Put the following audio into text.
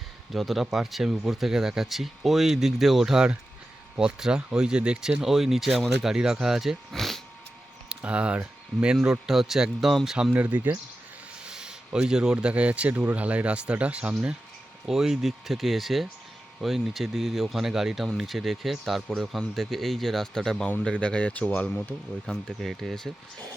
যতটা পারছি আমি উপর থেকে দেখাচ্ছি। ওই দিক দিয়ে ওঠার পথটা, ওই যে দেখছেন, ওই নিচে আমাদের গাড়ি রাখা আছে। আর মেন রোডটা হচ্ছে একদম সামনের দিকে, ওই যে রোড দেখা যাচ্ছে, পুরো ঢালাই রাস্তাটা সামনে। ওই দিক থেকে এসে ওই নিচের দিকে গিয়ে ওখানে গাড়িটা নিচে রেখে তারপরে ওখান থেকে এই যে রাস্তাটা বাউন্ডারি দেখা যাচ্ছে ওয়াল মতো, ওইখান থেকে হেঁটে এসে।